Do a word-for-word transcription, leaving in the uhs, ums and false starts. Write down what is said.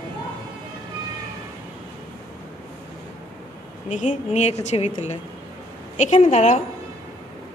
দেখি নিয়ে একটা ছবি তুলে। এখানে দাঁড়াও।